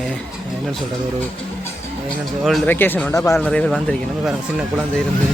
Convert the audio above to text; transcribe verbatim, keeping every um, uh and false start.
என்னென்னு சொல்கிறது, ஒரு என்னென்னு ஒரு வெக்கேஷன் உண்டா பாருங்க, நிறைய பேர் வந்திருக்கணும். பாருங்க, சின்ன குழந்தை இருந்து.